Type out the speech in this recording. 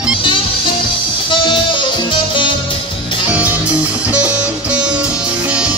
(no speech)